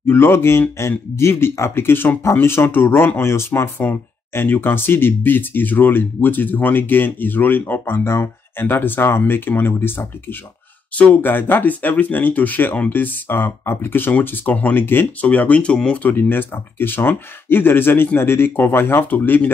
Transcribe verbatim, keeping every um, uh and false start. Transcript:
You log in and give the application permission to run on your smartphone, and you can see the beat is rolling, which is the Honeygain is rolling up and down, and that is how I'm making money with this application. So guys, that is everything I need to share on this uh, application, which is called Honeygain. So we are going to move to the next application. If there is anything I didn't cover, you have to leave me.